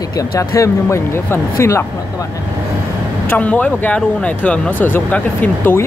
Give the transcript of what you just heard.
Thì kiểm tra thêm cho mình cái phần phin lọc nữa các bạn nhé. Trong mỗi một cái ADU này thường nó sử dụng các cái phin túi.